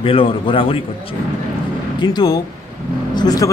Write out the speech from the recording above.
ভেলোর ঘোরাঘুরি করছে, কিন্তু সুস্থ।